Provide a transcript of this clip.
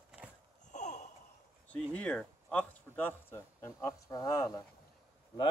Zie hier, 8 verdachten en 8 verhalen.